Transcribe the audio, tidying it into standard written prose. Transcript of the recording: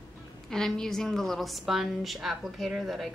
And I'm using the little sponge applicator that I